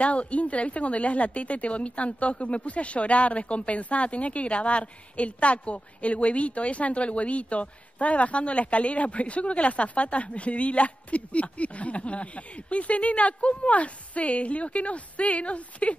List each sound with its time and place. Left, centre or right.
0.0 s speech: left